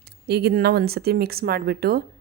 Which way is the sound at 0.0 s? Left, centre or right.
Right.